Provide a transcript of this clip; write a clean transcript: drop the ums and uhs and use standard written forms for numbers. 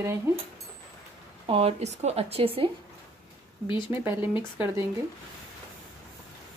रहे हैं और इसको अच्छे से बीच में पहले मिक्स कर देंगे।